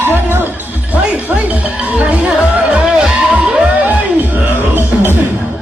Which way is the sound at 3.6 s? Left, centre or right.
Right.